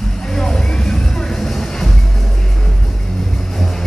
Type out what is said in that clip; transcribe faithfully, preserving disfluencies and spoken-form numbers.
Hey, yo,